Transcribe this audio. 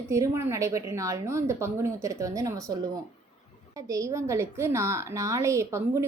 திருமணம் நடைபெற்ற நாள்னும் இந்த பங்குனி உத்திரத்தை வந்து நம்ம சொல்லுவோம். தெய்வங்களுக்கு நாளை பங்குனி.